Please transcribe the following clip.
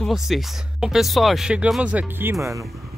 Com vocês. Bom, pessoal, chegamos aqui, mano.